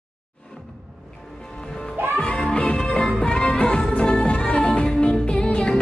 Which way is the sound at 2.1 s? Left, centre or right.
Centre.